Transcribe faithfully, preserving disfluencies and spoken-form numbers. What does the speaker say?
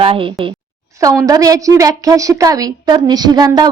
आहे. सौंदर्याची व्याख्या शिकावी तर निशिगंधा.